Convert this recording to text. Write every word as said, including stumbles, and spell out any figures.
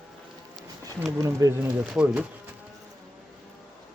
Şimdi bunun bezini de koyduk.